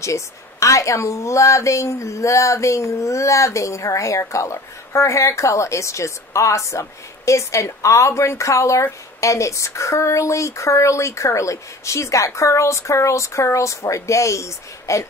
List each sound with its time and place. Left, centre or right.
0.0 s a woman's voice: left